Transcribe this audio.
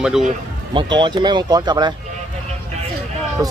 มาดูมังกรใช่ไหมมังกรกับอะไร สิงโต